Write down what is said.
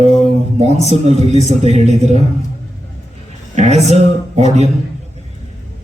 Monsoon ಅಲ್ಲಿ release ಅಂತ ಹೇಳಿದ್ರ, ಆಸ್ ಅ ಆಡಿಯನ್.